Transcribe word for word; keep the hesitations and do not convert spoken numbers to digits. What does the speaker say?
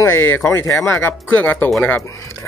ไอ้ของที่แถมมากับเครื่องอาโตนะครับ